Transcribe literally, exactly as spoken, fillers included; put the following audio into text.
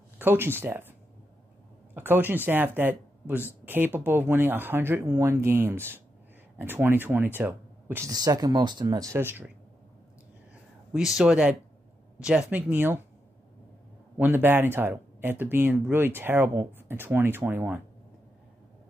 Coaching staff. A coaching staff that was capable of winning a hundred and one games in twenty twenty-two, which is the second most in Mets history. We saw that Jeff McNeil won the batting title after being really terrible in twenty twenty-one.